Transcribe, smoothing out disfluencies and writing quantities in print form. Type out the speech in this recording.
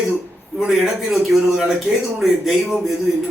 இவனுடைய இடத்தை நோக்கி வருவதால கேதுவுடைய தெய்வம் எது என்று.